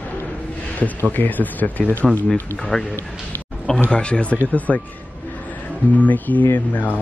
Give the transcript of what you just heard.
This bookcase is 50. This one's new from Target. Oh my gosh, you guys, look at this like Mickey Mouse.